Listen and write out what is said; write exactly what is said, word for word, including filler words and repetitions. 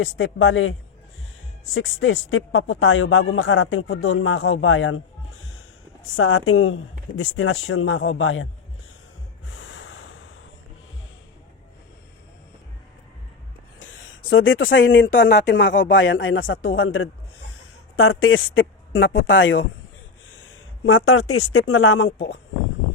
Step, bali sixty step pa po tayo bago makarating po doon, mga kaubayan, sa ating destinasyon, mga kaubayan. So dito sa hinintuan natin, mga kaubayan, ay nasa two hundred thirty step na po tayo. Mga thirty step na lamang po.